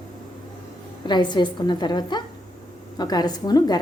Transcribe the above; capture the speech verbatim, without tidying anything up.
Rice వేసుకున్న తర్వాత ఒక అర స్పూను గరం.